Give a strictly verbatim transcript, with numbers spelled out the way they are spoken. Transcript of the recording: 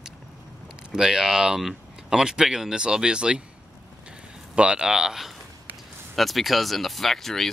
They um, are much bigger than this, obviously. But uh, that's because in the factories